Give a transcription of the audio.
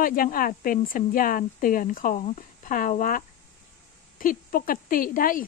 ยังอาจเป็นสัญญาณเตือนของภาวะ ผิดปกติได้อีก